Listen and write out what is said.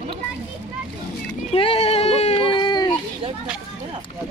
Yeah.